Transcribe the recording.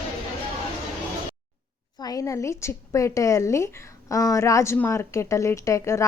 Finally ಚಿಕ್ಕಪೇಟೆಯಲ್ಲಿ Raj ಮಾರ್ಕೆಟಲ್ಲಿ.